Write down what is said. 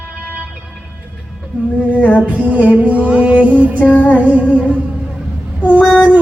เมื่อพี่มีใจ มัน